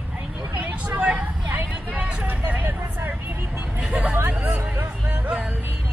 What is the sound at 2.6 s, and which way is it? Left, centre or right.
Vehicle, right.